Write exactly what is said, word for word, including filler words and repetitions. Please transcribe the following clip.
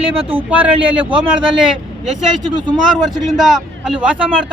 ಮತ್ತು ಉಪ್ಪಾರಹಳ್ಳಿಯಲ್ಲಿ ಗೋಮಾಳದಲ್ಲಿ S C S ಟಿಗಳು ಸುಮಾರು ವರ್ಷಗಳಿಂದ ಅಲ್ಲಿ ವಾಸ ಮಾಡ್ತಾ.